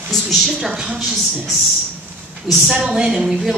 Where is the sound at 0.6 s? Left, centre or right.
Centre.